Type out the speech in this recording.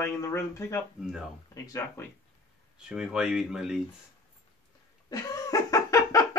Playing in the rhythm pickup? No. Exactly. Show me why you eat my leads.